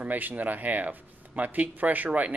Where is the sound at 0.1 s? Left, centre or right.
Right.